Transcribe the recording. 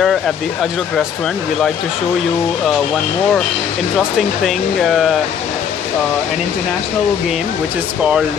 At the Ajrak restaurant, we like to show you one more interesting thing, an international game which is called